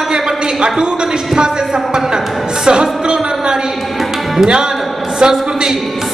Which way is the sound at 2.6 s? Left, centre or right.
Right.